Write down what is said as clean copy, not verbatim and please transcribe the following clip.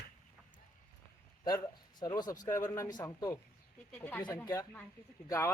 तर सर्व सबस्क्रायबरना मी सांगतो कोकणी संख्या की गावात.